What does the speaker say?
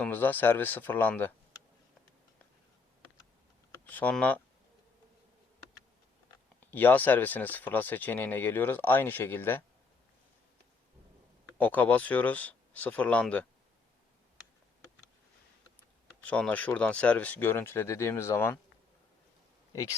Servis sıfırlandı. Sonra yağ servisini sıfırla seçeneğine geliyoruz. Aynı şekilde oka basıyoruz. Sıfırlandı. Sonra şuradan servis görüntüle dediğimiz zaman.